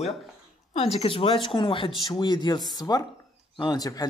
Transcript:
انت كتبغي تكون واحد شوية ديال الصبر. ها انت بحال.